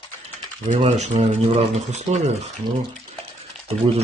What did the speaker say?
Понимаю, что, наверное, не в равных условиях, но это будет.